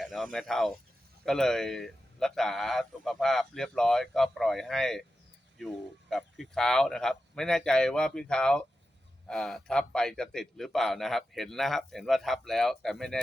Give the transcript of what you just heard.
เนาะแม่เฒ่าก็เลยรักษาสุขภาพเรียบร้อยก็ปล่อยให้ อยู่กับพี่ค้าวนะครับ ไม่แน่ใจว่าพี่ค้าว ทับไปจะติดหรือเปล่านะครับ เห็นนะครับ เห็นว่าทับแล้วแต่ไม่แน่